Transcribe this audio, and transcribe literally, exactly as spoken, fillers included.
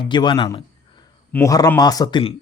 ഭാഗ്യവാനാണ്. മുഹറം മാസത്തിൽ.